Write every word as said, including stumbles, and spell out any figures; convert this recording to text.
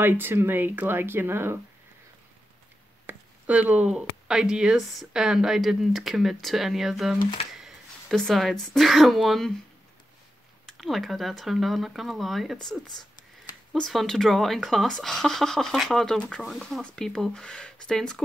To make, like, you know, little ideas, and I didn't commit to any of them besides that one. I like how that turned out, not gonna lie. It's, it's, it was fun to draw in class. Ha ha ha ha ha, don't draw in class, people. Stay in school.